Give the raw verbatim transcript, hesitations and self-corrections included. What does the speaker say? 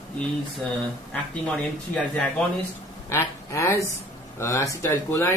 is uh, acting on M three as the agonist, act as uh, acetylcholine.